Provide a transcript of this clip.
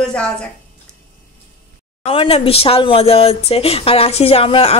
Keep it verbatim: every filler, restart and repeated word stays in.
যাওয়া যাক। আমার না বিশাল মজা হচ্ছে। আর আশিস আমরা।